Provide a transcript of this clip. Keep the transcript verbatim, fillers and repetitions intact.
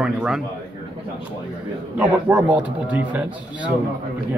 Going to run? No, but we're a multiple defense, so again.